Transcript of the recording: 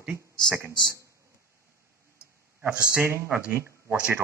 Seconds. After staining, again wash it.